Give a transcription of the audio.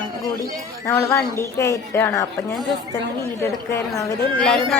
കൂടി നമ്മൾ വണ്ടി കയറ്റുകയാണ്. അപ്പം ഞാൻ ജസ്റ്റ് ഒന്ന് വീഡിയോ എടുക്കുമായിരുന്നു. അവരെല്ലാവരും.